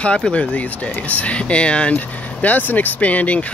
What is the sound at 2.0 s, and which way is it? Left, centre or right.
Speech, left.